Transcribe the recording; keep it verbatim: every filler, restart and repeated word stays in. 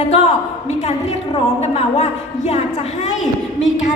แล้วก็มีการเรียกร้องกันมาว่า อยากจะให้มีการ